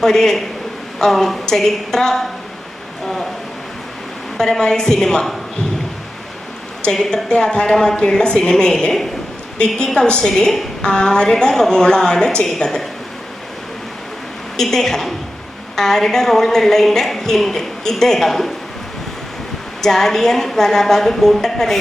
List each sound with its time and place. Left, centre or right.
0.0 s a woman's voice: centre
4.4 s a woman's voice: centre
6.9 s a woman's voice: centre
14.5 s a woman's voice: centre
19.8 s a woman's voice: centre